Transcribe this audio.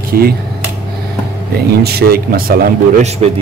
به این شکل مثلا برش بدید.